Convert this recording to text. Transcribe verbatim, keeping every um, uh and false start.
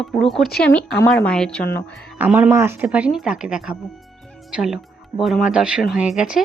পুরো করছি আমি আমার মায়ের জন্য। আমার মা আসতে পারেনি, তাকে দেখাবো। চলো, বড় মা দর্শন হয়ে গেছে।